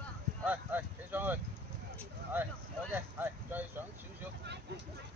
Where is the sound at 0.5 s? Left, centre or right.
Centre.